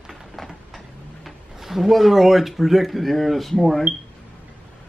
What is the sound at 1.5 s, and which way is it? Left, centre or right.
Speech, centre.